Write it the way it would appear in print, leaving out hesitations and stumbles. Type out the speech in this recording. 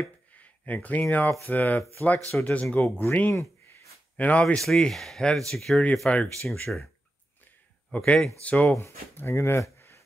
And clean off the flux so it doesn't go green. And obviously added security, a fire extinguisher. Okay, so I'm gonna